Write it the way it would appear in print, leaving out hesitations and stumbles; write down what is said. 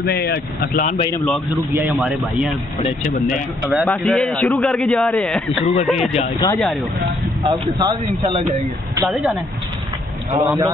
में असलान भाई ने ब्लॉग शुरू किया है, हमारे भाई हैं, बड़े अच्छे बंदे हैं। बस ये शुरू करके जा रहे हैं। शुरू करके कहाँ जा रहे हो? आपके साथ ही इंशाल्लाह जाएंगे। प्लाजे जाना है? चलो हम।